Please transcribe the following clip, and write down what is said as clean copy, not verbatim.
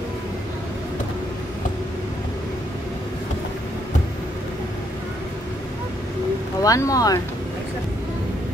One more.